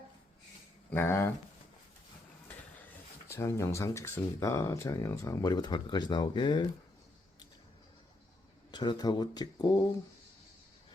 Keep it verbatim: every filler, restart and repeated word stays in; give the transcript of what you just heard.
네. 채양 영상 찍습니다. 채양 영상 머리부터 발끝까지 나오게 차렷하고 찍고.